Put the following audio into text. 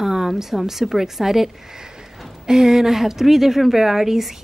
So I'm super excited. And I have three different varieties.